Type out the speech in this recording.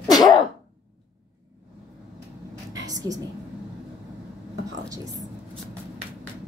Excuse me. Apologies.